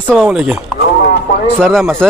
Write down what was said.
Assalomu alaykum. Sizlardan emas?